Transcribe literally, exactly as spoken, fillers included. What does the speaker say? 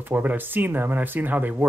Before, but I've seen them and I've seen how they work.